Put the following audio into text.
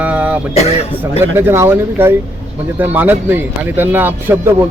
म्हणजे संघटनेच्या नावाने बी काही म्हणजे ते मानत नाही आणि त्यांना अपशब्द बोलतात.